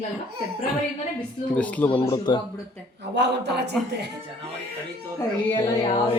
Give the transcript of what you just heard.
ಫೆಬ್ರವರಿಯಿಂದನೇ ಬಿಸಿಲು. ಬಿಸಿಲು ಬಂದ್ಬಿಡುತ್ತೆ. ಆಗ್ಬಿಡುತ್ತೆ. ಅವಾಗ ಒಂಥರ ಚಿಂತೆ. ಕೈಯೆಲ್ಲ ಯಾವ.